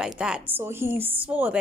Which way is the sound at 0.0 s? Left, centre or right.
Centre.